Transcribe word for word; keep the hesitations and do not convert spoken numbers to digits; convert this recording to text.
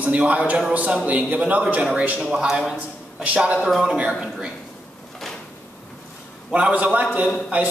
In the Ohio General Assembly and give another generation of Ohioans a shot at their own American dream. When I was elected, I